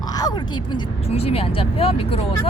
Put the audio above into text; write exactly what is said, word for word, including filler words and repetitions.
아, 그렇게 이쁜지 중심이 안 잡혀? 미끄러워서?